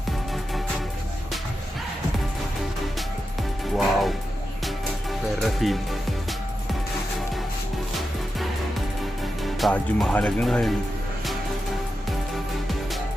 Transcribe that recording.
വാവ്, വേറെ ഫീൽ. താജ്മഹലൊക്കെയാണ് സൈഡിൽ.